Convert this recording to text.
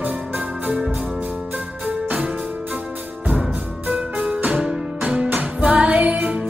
ไฟ